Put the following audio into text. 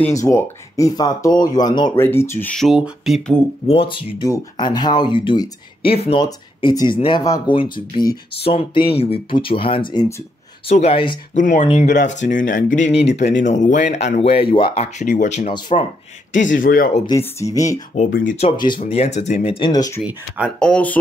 Things work if at all you are not ready to show people what you do and how you do it. If not, it is never going to be something you will put your hands into. So guys, good morning, good afternoon, and good evening, depending on when and where you are actually watching us from. This is Royal Updates TV. We'll bring you top gist from the entertainment industry and also